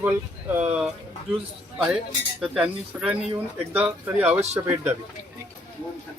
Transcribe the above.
Juice आहे, तर त्यांनी सगळ्यांनी येऊन एकदा तरी अवश्य भेट द्यावी.